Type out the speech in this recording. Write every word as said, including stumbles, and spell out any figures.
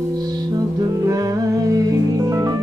Of the night.